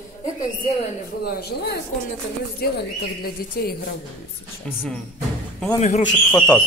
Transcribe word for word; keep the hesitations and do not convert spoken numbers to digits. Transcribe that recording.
Это сделали, была жилая комната, мы сделали как для детей игровую сейчас. Угу. Ну, вам игрушек хватает.